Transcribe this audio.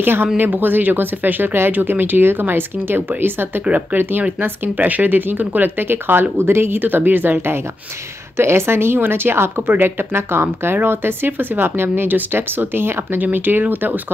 देखिए, हमने बहुत सारी जगहों से फेशियल कराया जो कि मटेरियल को हमारी स्किन के ऊपर इस हद तक रब करती हैं और इतना स्किन प्रेशर देती हैं कि उनको लगता है कि खाल उधरेगी तो तभी रिजल्ट आएगा। तो ऐसा नहीं होना चाहिए। आपका प्रोडक्ट अपना काम कर रहा होता है, सिर्फ और सिर्फ आपने अपने जो स्टेप्स होते हैं, अपना जो मटेरियल होता है उसको।